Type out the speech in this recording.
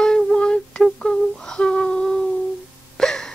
I want to go home.